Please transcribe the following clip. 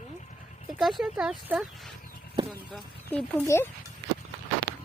ते कशाच असतं? कोणतं? ते फुगे.